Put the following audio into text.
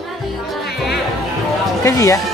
Cái gì ấy?